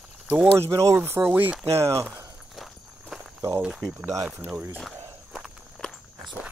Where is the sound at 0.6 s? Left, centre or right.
Right.